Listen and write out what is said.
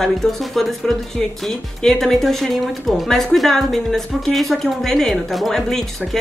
Então eu sou fã desse produtinho aqui e ele também tem um cheirinho muito bom. Mas cuidado, meninas, porque isso aqui é um veneno, tá bom? É bleach, isso aqui.